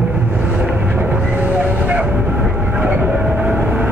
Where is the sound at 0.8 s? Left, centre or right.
Right.